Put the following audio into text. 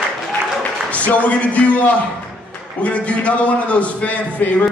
So we're gonna do another one of those fan favorites.